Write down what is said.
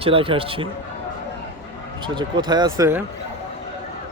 রেখে আসছি, সে যে কোথায় আছে।